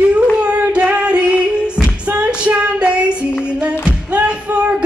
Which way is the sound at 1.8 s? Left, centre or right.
Right.